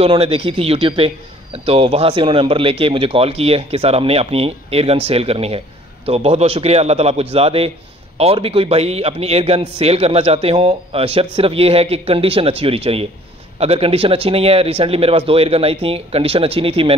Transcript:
उन्होंने देखी थी यूट्यूब पे, तो वहाँ से उन्होंने नंबर लेके मुझे कॉल की है कि सर हमने अपनी air gun cell करनी है। तो बहुत बहुत शुक्रिया, अल्लाह ताला आपको जज़ा दे। और भी कोई भाई अपनी air gun cell करना चाहते हो, शर्त सिर्फ ये है कि कंडीशन अच्छी होनी चाहिए। अगर कंडीशन अच्छी नहीं है, रिसेंटली मेरे पास 2 एयरगन आई थी, कंडीशन अच्छी नहीं थी, मैंने।